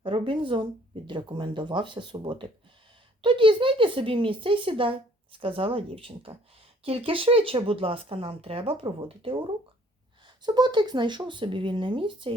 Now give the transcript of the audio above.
Робінзон, відрекомендувався Суботик. Тоді знайди собі місце і сідай, сказала дівчинка. Тільки швидше, будь ласка, нам треба проводити урок. Суботик знайшов собі вільне місце.